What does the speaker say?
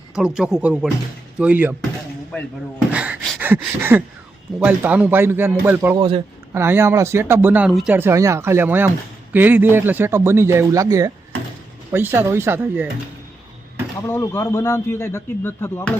થોડુંક ચોખ્ખું કરવું પડશે, જોઈ લ્યો. મોબાઈલ ભરવો. મોબાઈલ તો આનું ભાઈનું ક્યાં મોબાઈલ પડવો છે. અને અહીંયા હમણાં સેટઅપ બનાવવાનો વિચાર છે. અહીંયા ખાલી આમ અહીંયા આમ ઘેરી દે એટલે સેટઅપ બની જાય એવું લાગે. પૈસા તો પૈસા થઈ જાય. આપણે ઓલું ઘર બનાવવાનું થયું, કાંઈ નક્કી જ નથી થતું આપણે.